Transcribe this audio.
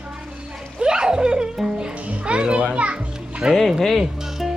Hey, ระวัง Hey, hey.